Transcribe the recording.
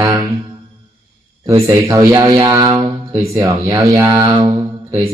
ထူၺ်ႈၸႂ်ၶဝ်ႈယၢဝ်းယၢဝ်း ထူၺ်ႈၸႂ်ဢွၵ်ႇယၢဝ်းယၢဝ်း ထူၺ်ႈ